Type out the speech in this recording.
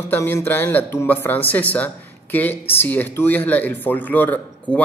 También traen la tumba francesa, que si estudias el folclore cubano,